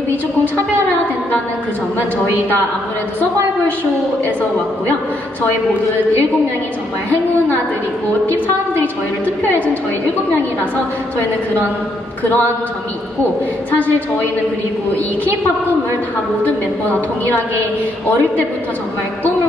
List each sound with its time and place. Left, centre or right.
12.2 s a woman's voice: left
13.7 s a woman's voice: left
16.4 s a woman's voice: left